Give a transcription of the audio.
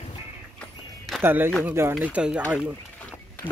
តែឥឡូវយើងយកនេះទៅឲ្យ។